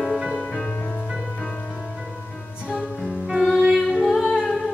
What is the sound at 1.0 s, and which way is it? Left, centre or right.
Music, centre.